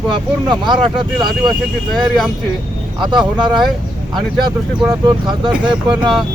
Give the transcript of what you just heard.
पूर्ण महाराष्ट्रातील आदिवासींची तयारी आमची आता होणार आहे आणि त्या दृष्टिकोनातून खासदार साहेब पण.